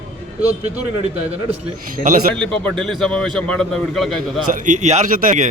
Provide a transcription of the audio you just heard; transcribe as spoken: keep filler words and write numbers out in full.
ಇದೊಂದು ಪಿತೂರಿ ನಡೀತಾ ಇದೆ, ನಡೆಸಲಿ. ಅಲ್ಲ ಸರ್. ಅಲ್ಲಿ ಪಾಪ ಡೆಲ್ಲಿ ಸಮಾವೇಶ ಮಾಡೋದು ನಾವು ಹಿಡ್ಕೊಳಕ್ಕಾಯ್ತದ? ಸರ್, ಯಾರ ಜೊತೆಗೆ?